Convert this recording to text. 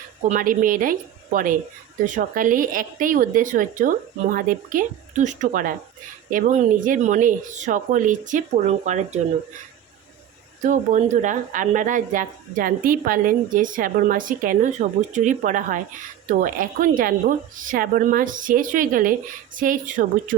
কুমারী মেয়েরাই পরে। তো সকালেই একটাই উদ্দেশ্য হচ্ছে মহাদেবকে তুষ্ট করা এবং নিজের মনে সকল ইচ্ছে পূরণ করার জন্য। তো বন্ধুরা, আপনারা জানতেই পারলেন যে শ্রাবণ মাসে কেন সবুজ চুড়ি পরা হয়। তো এখন জানবো শ্রাবণ মাস শেষ হয়ে গেলে সেই সবুজ চুড়ি।